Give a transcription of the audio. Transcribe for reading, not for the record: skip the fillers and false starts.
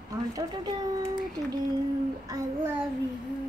Do, do, do, do, do, I love you.